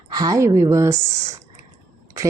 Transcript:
Hi viewers.